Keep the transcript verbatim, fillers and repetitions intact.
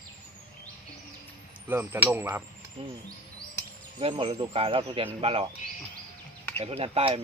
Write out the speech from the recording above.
เริ่มจะลงแล้วครับ อืม เริ่มหมดฤดูกาลแล้วทุเรียนบ้านเราอะ แต่ทุเรียนใต้